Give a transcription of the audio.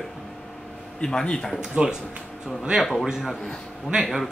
今に至る。そうです、そうです。そういうのでやっぱオリジナルをねやる。